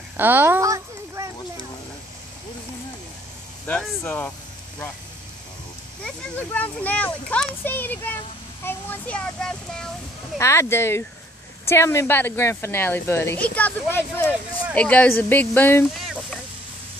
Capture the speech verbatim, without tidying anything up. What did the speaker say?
Oh. To the grand finale. That's uh, rock. This is the grand finale. Come see the grand. Hey, want to see our grand finale? Come here. I do. Tell me about the grand finale, buddy. It goes a big boom. It goes a big boom.